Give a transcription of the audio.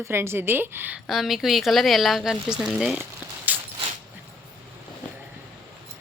Friends ఇది మీకు ఈ కలర్ ఎలా కనిపిస్తుంది?